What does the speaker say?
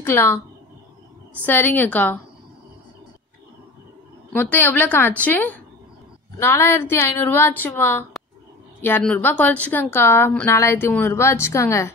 சரிங்கக்கா. மொத்தம் எவ்வளோக்கா ஆச்சு? 4500 ரூபா ஆச்சுமா. 200 ரூபா குறைச்சிக்கோங்கக்கா, 4300 ரூபா வச்சுக்கோங்க.